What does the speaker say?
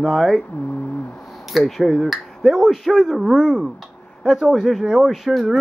Night, and they show you they always show you the room. That's always interesting. They always show you the room.